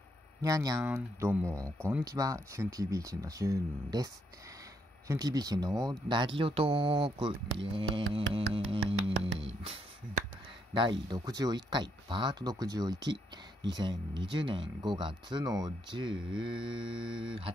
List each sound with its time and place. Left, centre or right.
0.4 s speech: centre